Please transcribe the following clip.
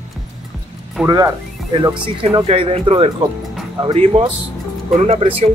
Purgar el oxígeno que hay dentro del hop. Abrimos con una presión.